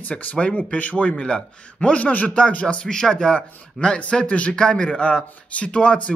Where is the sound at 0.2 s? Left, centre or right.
Left.